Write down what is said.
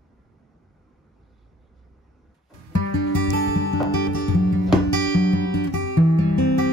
(no speech)